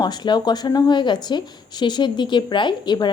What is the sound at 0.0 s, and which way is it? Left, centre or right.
A woman's voice, centre.